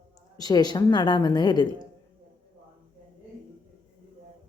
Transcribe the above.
ശേഷം നടാമെന്ന് കരുതി.